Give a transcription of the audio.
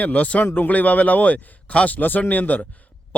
લસણ ડુંગળી વાવેલા હોય, ખાસ લસણની અંદર.